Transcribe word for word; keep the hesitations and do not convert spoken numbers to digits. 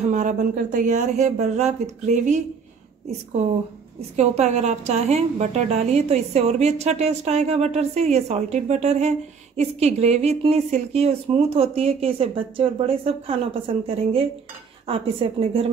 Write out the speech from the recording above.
हमारा बनकर तैयार है बर्रा विद ग्रेवी। इसको इसके ऊपर अगर आप चाहें बटर डालिए तो इससे और भी अच्छा टेस्ट आएगा बटर से। ये सॉल्टेड बटर है। इसकी ग्रेवी इतनी सिल्की और स्मूथ होती है कि इसे बच्चे और बड़े सब खाना पसंद करेंगे। आप इसे अपने घर में।